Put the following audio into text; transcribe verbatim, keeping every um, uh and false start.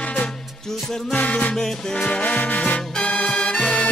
Chus Hernando un veterano.